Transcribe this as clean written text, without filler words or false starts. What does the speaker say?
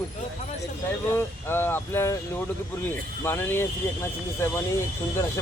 साहेब, आपल्या निवडणुकीपूर्वी माननीय श्री एकनाथ शिंदे साहेबांनी सुंदर अशा.